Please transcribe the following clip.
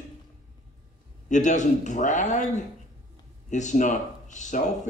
It doesn't brag. It's not selfish.